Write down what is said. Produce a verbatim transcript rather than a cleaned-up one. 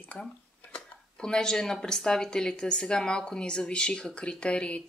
Понеже на представителите сега малко ни завишиха критериите.